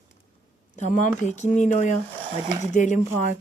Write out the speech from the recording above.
Tamam peki Niloya. Hadi gidelim parka.